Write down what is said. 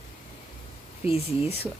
Fiz isso.